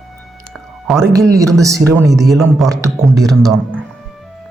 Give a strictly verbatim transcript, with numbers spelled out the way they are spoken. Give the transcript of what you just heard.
அருகில் இருந்த சிறுவன் இதையெல்லாம் பார்த்து கொண்டிருந்தான்.